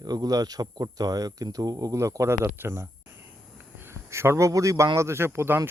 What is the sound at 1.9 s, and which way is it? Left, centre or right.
Speech, right.